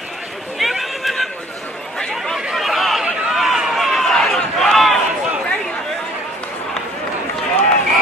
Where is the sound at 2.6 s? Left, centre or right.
Centre.